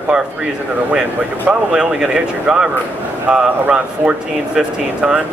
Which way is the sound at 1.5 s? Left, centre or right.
Centre.